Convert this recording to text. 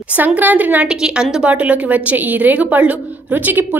సంక్రాంతి నాటికి అందుబాటులోకి వచ్చే ఈ రేగుపళ్ళు రుచికి.